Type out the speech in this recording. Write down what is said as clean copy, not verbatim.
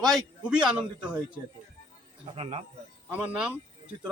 সবাই খুবই আনন্দিত হয়েছে এতে। আপনার নাম? আমার নাম চিত্র।